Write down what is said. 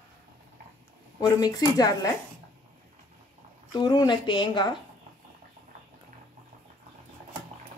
ஒரு மிக்சி ஜாரில் துருவின தேங்காய்,